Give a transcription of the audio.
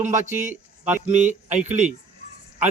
कुटुंबाची बातमी ऐकली.